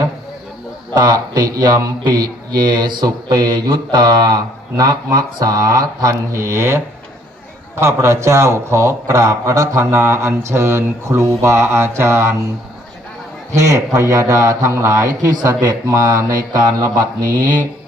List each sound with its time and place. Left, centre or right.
0.9 s a man's voice: right
8.0 s speech: right
13.5 s a man's voice: right